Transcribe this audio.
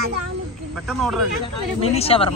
പെട്ടെന്ന് order. Mini shawarma.